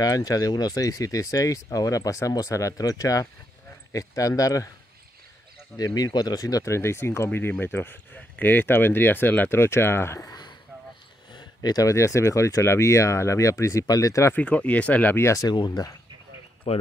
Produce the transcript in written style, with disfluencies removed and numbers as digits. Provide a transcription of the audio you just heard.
Ancha de 1676, ahora pasamos a la trocha estándar de 1435 milímetros, que esta vendría a ser la trocha, esta vendría a ser, mejor dicho, la vía principal de tráfico, y esa es la vía segunda. Bueno.